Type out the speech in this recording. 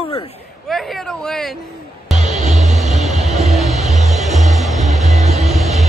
We're here to win.